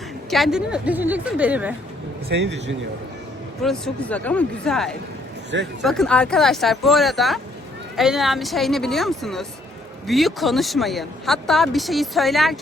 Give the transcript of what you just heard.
Kendini mi düşüneceksin, beni mi? Seni düşünüyorum. Burası çok uzak ama güzel. Güzel güzel. Bakın arkadaşlar, bu arada en önemli şey ne biliyor musunuz? Büyük konuşmayın. Hatta bir şeyi söylerken